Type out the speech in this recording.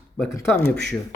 Bakın tam yapışıyor.